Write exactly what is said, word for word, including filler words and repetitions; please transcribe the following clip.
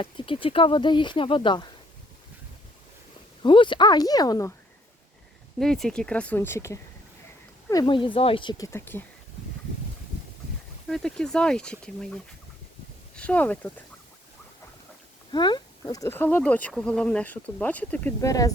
Тільки цікаво, де їхня вода. Гусь, а, є воно. Дивіться, які красунчики. Ви мої зайчики такі. Ви такі зайчики мої. Що ви тут? Га? В холодочку головне, що тут, бачите, під березою.